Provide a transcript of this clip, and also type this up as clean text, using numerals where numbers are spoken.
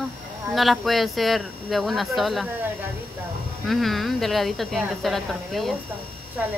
No las puede hacer de una sola. Delgadita. Delgadita tiene que ser la tortilla.